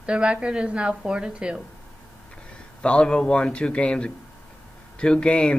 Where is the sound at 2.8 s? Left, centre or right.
Centre.